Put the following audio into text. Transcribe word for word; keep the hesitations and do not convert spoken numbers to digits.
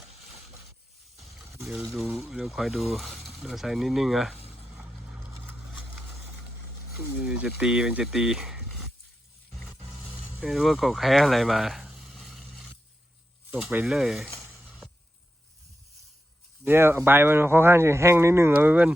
เดี๋ยวดูเดี๋ยวคอยดูเราใส่นิดนึงอะ จะตีมันจะตี ไม่รู้ว่ากบแค้อะไรมา ตกไปเลย เนี่ยใบมันค่อนข้างจะแห้งนิดนึงนะเพื่อน